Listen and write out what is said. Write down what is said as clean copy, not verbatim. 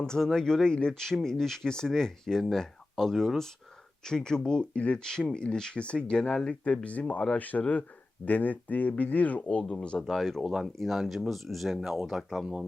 Mantığına göre iletişim ilişkisini yerine alıyoruz. Çünkü bu iletişim ilişkisi genellikle bizim araçları denetleyebilir olduğumuza dair olan inancımız üzerine odaklanmamız.